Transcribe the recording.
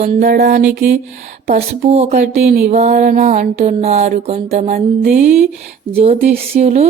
పొందడానికి పసుపు ఒకటి నివారణ అంటున్నారు కొంతమంది జ్యోతిష్యులు.